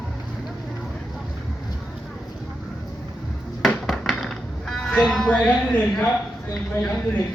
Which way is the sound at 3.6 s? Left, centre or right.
Centre.